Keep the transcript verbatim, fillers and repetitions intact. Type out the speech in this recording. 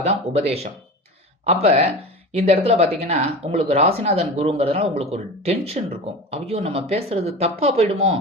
அதான் உபதேசம். அப்ப இந்த இடத்துல பார்த்தீங்கன்னா உங்களுக்கு ராசிநாதன் குருங்கிறதுனால உங்களுக்கு ஒரு டென்ஷன் இருக்கும். ஐயோ நம்ம பேசுறது தப்பா போயிடுமோ.